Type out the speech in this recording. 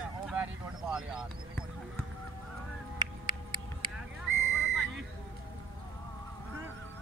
او ویری گڈ بال یار۔